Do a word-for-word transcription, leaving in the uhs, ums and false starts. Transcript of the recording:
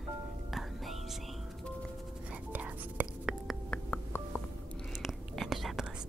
Amazing, fantastic, and fabulous.